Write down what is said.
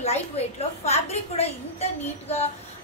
Light weight లో fabric కూడా ఇంత నీట్ గా.